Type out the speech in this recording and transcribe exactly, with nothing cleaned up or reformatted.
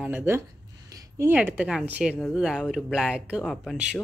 ആണിത്. ഇനി അടുത്ത് കാണിച്ചു തരുന്നത് ആ ഒരു black open shoe.